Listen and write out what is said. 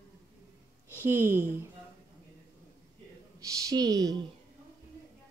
He. She.